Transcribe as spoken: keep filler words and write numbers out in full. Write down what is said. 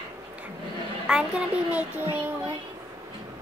I'm gonna be making.